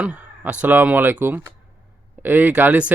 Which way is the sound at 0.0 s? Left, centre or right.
Centre.